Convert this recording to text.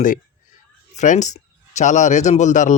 Friends, చాలా reasonable ధరలో.